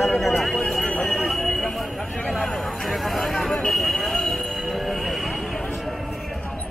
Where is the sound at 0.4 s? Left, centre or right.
Centre.